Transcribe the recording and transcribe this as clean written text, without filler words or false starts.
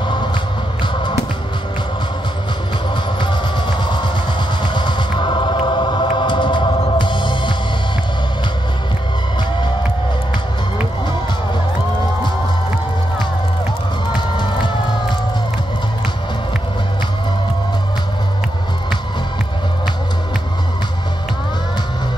(no speech)